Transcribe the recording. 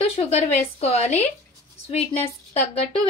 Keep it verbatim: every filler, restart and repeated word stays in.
Sugar వేసుకోవాలి, sweetness తగ్గట్టు.